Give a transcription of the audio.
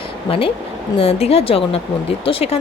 মানে দীঘার জগন্নাথ মন্দির। তো সেখান।